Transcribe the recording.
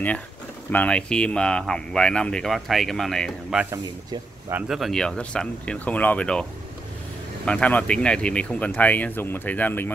Nhé. Màng này khi mà hỏng vài năm thì các bác thay cái màng này 300.000 một chiếc, bán rất là nhiều, rất sẵn nên không lo về đồ. Màng than hoạt tính này thì mình không cần thay nhé, dùng một thời gian mình.